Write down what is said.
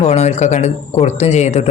പോണവർക്കൊക്കെ കണ്ട് കൊടുത്തും ചെയ്തിട്ടോ.